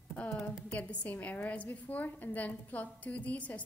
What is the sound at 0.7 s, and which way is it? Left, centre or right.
A woman's voice, centre.